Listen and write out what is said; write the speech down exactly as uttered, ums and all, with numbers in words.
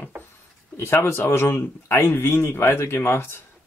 Ich habe jetzt aber schon ein wenig weitergemacht.